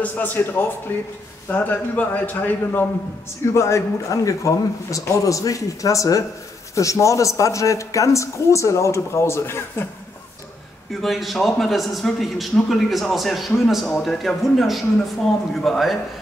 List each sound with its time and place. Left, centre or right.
0.0 s a man's voice: left
3.5 s speech: left
10.9 s a man's voice: centre